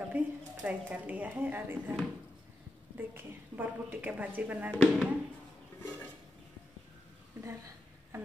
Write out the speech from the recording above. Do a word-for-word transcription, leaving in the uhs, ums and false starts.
भी फ्राई कर लिया है। और इधर देखिए बरबटी का भाजी बना लिया है। इधर।